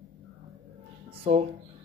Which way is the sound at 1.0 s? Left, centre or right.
Right.